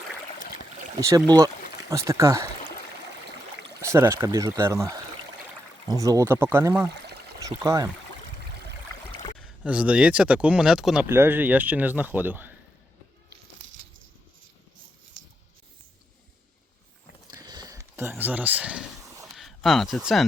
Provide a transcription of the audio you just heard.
І ще була ось така сережка біжутерна. Золота поки нема. Шукаємо. Здається, таку монетку на пляжі я ще не знаходив. Так, зараз. А, це цент.